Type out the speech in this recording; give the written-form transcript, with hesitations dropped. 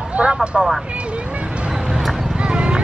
5 1000។